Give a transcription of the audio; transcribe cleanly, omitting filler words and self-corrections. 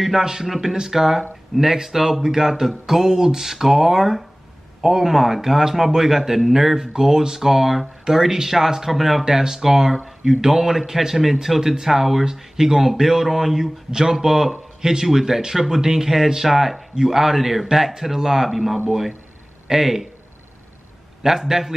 You're not shooting up in the sky. Next up, we got the gold scar. Oh my gosh, my boy got the Nerf gold scar. 30 shots coming out that scar. You don't want to catch him in Tilted Towers. He gonna build on you, jump up, hit you with that triple dink headshot. You out of there. Back to the lobby, my boy. Hey, that's definitely